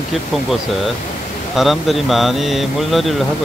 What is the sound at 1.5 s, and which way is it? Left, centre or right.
Speech, centre.